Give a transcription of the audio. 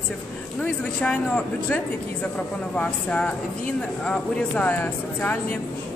Ну і, звичайно, бюджет, який запропонувався, він урізає соціальні.